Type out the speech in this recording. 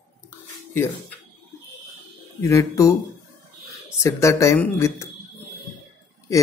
Here you need to set the time with